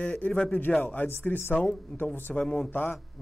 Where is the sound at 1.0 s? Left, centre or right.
Left.